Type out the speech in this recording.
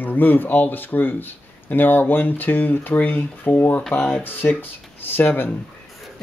Remove all the screws. And there are 1, 2, 3, 4, 5, 6, 7.